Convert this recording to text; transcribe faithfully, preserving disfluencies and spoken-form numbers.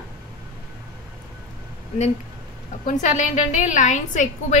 నేను కొన్నిసార్లు ఏంటంటే లైన్స్ ఎక్కువ.